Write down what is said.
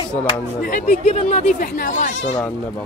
الصلاة على النبي. نحب نجيب النظيف إحنا يا باشا. الصلاة على النبي.